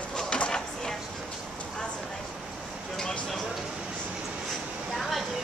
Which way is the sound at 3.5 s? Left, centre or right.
Centre.